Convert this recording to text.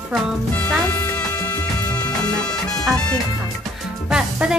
From South Africa. But